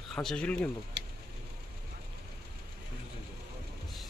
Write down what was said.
Қанша жүрілген бұл?